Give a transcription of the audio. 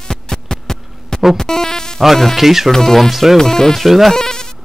Oh, I have enough keys for another one through. I was going through there.